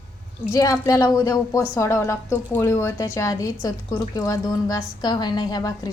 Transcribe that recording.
जे आपल्याला उद्या उपवास सोडावा लागतो पोळीवर, त्याच्या आधी चतकूर किंवा दोन घास का होईना ह्या भाकरी.